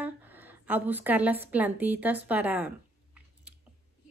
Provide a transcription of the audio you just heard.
A buscar las plantitas para